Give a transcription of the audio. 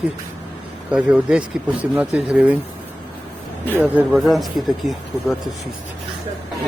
Каже, одеські по 17 гривень. І азербайджанські такі по 26.